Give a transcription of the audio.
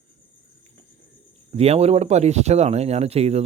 ഇത് ഞാൻ ഒരുപാട് പരീക്ഷിച്ചതാണ് ഞാൻ ചെയ്തത്.